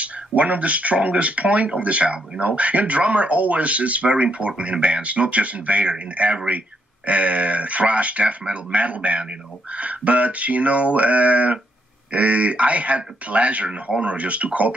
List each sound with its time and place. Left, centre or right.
0.4 s speech: right